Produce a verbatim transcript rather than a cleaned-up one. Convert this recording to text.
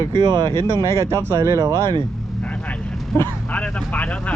คือว่าเห็นตรงไหนก็จับใส่เลยเหรอวะนี่ หาถ่ายหาได้ตำปลาแถวท่า